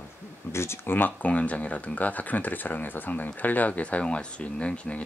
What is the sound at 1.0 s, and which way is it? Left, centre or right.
Speech, left.